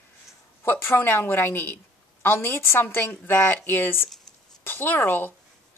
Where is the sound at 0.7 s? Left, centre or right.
Left.